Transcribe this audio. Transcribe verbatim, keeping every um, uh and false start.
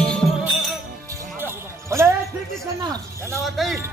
ஒரே திருட்டு கண்ணா. என்ன வார்த்தை?